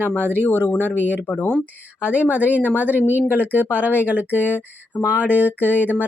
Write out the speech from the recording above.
மாதிரி ஒரு உணர்வு ஏற்படும். அதே மாதிரி இந்த மாதிரி மீன்களுக்கு, பறவைகளுக்கு, மாடுக்கு இது மாதிரி.